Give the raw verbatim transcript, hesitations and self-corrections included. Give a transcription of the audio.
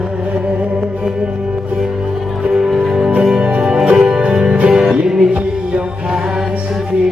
ยังไม่คิดยอมแพ้สักที